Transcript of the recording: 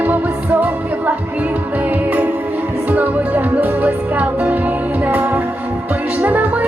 Небо високе, блакитне, знову тягнулась калина, пишне.